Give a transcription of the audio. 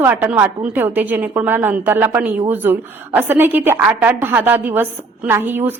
वाटण वाटून ठेवते, जेणेकरून मला नंतरला पण यूज होईल. असं नाही की ते 8-8, 10-10 दिवस नाही यूज.